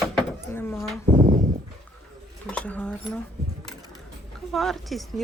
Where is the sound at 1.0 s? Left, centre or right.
Right.